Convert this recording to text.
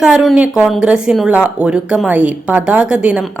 കാരുണ്യ കോൺഗ്രസിനുള്ള ഒരുക്കമായി പതാക ദിനം.